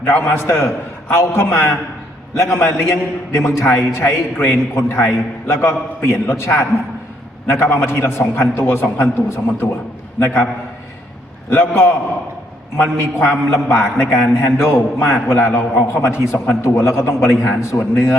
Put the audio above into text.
Droughtmaster เอาเข้ามาแล้วก็มาเลี้ยงในเมืองไทยใช้ grain คนไทย แล้วก็เปลี่ยนรสชาติมันนะครับเอามาทีละ 2,000 ตัว 2,000 ตัว 2,000 ตัวนะครับ แล้วก็มันมีความลำบากในการ handle มากเวลาเราเอาเข้ามาที 2,000 ตัว แล้วก็ต้องบริหารส่วนเนื้อ